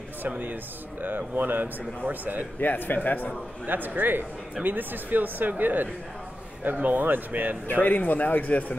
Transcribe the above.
Some of these one-ofs in the core set. Yeah, it's fantastic. That's great. I mean, this just feels so good. Melange, man. Trading will now exist in